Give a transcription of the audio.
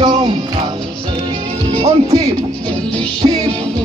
Und tiep, tiep.